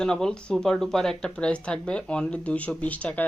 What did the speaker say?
Reasonable super duper একটা price থাকবে, only 220 টাকায়।